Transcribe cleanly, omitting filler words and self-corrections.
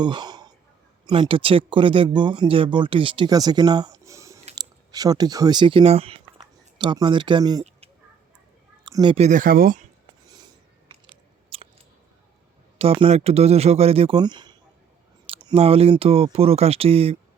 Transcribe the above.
লাইনটা চেক করে দেখব যে ভোল্টেজ ঠিক আছে কিনা, সঠিক হয়েছে কিনা। তো আপনাদেরকে আমি মেপে দেখাবো। তো আপনারা একটু ধৈর্য সহকারে দেখুন, না হলে কিন্তু পুরো কাজটি।